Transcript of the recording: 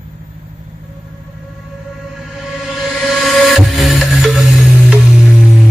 (no speech)